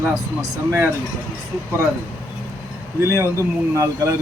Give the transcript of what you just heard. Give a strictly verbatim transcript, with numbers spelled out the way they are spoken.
சும்மா செம்மையாக இருக்குது பாருங்க, சூப்பராக இருக்குது. இதுலேயும் வந்து மூணு நாலு கலர்.